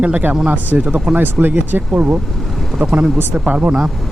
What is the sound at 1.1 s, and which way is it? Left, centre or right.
Speech, centre.